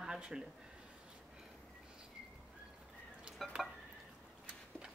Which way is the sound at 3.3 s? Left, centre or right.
Centre.